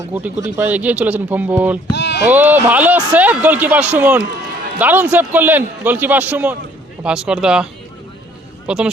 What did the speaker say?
গুটি গুটি পায়ে এগিয়ে চলেছেন ভোম্বল। ও ভালো সেভ গোলকিপার সুমন, দারুণ সেভ করলেন গোলকিপার সুমন। ভাস্কর দা প্রথম।